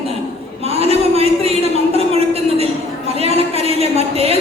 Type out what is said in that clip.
മാനവ മൈത്രിയുടെ മന്ത്രം മുഴക്കുന്നതിൽ മലയാളക്കരയിലെ മറ്റേത്.